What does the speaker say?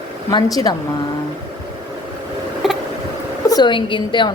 మంచిదమ్మా. సో ఇంక ఇంతే.